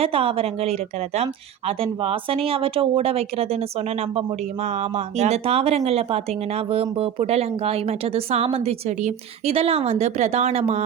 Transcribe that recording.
தாவரங்கள் இருக்கிறது. அதன் வாசனை அவற்றை ஓட வைக்கிறதுன்னு சொன்னால் நம்ப முடியுமா? ஆமாங்க. இந்த தாவரங்களில் பார்த்தீங்கன்னா வேம்பு, புடலங்காய், மற்றது சாமந்தி செடி இதெல்லாம் வந்து பிரதானமாக.